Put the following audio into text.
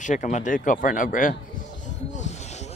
Shaking my dick up right now, bruh.